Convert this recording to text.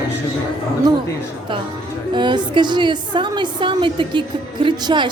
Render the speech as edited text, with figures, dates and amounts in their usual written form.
Живих, але Ну, подише. Так. Скажи, самий-самий такий кричащий.